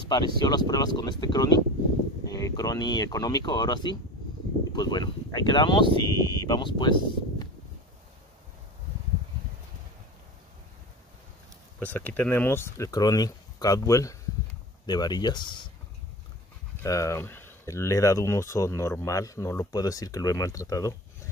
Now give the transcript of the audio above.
Pareció las pruebas con este Crony, Crony económico, ahora sí. Y pues bueno, ahí quedamos y vamos pues. Pues aquí tenemos el Crony Caldwell de varillas. Le he dado un uso normal, no lo puedo decir que lo he maltratado.